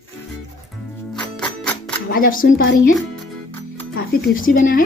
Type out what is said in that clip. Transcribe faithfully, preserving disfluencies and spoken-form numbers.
आवाज़ आप सुन पा रही हैं, काफ़ी क्रिस्पी बना है।